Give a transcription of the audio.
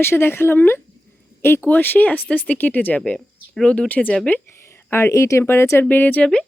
কুয়াশা দেখালাম না, এই কুয়াশাই আস্তে আস্তে কেটে যাবে, রোদ উঠে যাবে, আর এই টেম্পারেচার বেড়ে যাবে।